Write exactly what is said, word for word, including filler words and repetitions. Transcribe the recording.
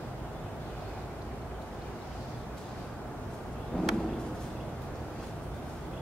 (no speech)